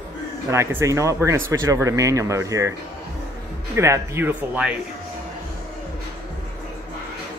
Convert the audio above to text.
Then I can say, you know what, we're gonna switch it over to manual mode here. Look at that beautiful light.